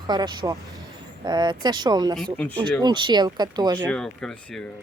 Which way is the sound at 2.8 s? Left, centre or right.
Right.